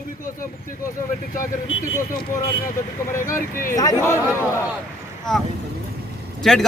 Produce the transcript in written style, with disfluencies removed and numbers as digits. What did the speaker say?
భూమి కోసం, ముక్తి కోసం, వెట్టి చాకరి విముక్తి కోసం పోరాడిన దొడ్డి కొమరయ్య గారికి. స్టేట్.